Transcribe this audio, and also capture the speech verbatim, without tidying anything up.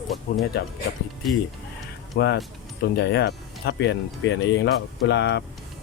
กดพวกนี้จะจะผิดที่ ว่าส่วนใหญ่อะถ้าเปลี่ยนเปลี่ยนเองแล้วเวลา